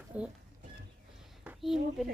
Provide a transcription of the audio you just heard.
เออ นี่มันเป็น